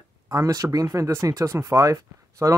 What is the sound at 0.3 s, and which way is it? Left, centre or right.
A man's voice, right.